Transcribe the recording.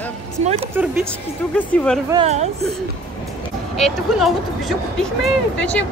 С моите турбички тук си вървя аз. Ето го новото бижу купихме, вече.